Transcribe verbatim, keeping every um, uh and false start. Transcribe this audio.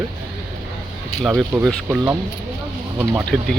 ক্লাবে প্রবেশ করলাম, এখন মাঠের দিকে।